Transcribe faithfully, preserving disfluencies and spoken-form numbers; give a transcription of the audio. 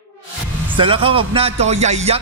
เสร็จแล้วเข้ากับหน้าจอใหญ่ยักษ์